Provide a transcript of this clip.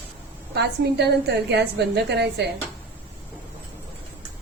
5 मिनिटानंतर गॅस बंद करायचा आहे.